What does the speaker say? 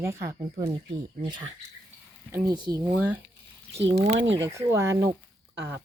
เลยค่ะเพื่อนๆนี่พี่นี่ค่ะ อันนี้ขี้งัว ขี้งัวนี่ก็คือว่านก